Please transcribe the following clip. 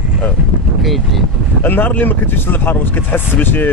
كيجي. النهار اللي ما كتجيش للبحر واش كتحس بشي؟